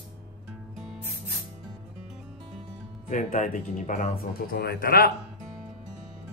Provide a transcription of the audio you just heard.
全体的にバランスを整えたら。